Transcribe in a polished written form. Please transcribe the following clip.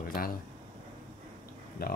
Ra thôi. Đó.